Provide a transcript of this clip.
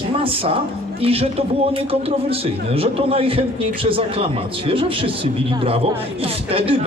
Masa i że to było niekontrowersyjne, że to najchętniej przez aklamację, że wszyscy bili brawo i wtedy.